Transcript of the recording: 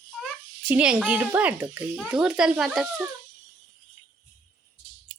ಚಿನಿ, ಹಂಗೆ ಇಡಬಾರ್ದು ಕೈ, ದೂರದಲ್ಲಿ ಮಾತಾಡ್ಸು.